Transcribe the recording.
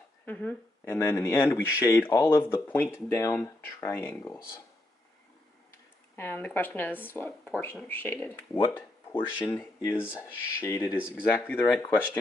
And then in the end, we shade all of the point down triangles. And the question is, what portion is shaded? What portion is shaded is exactly the right question.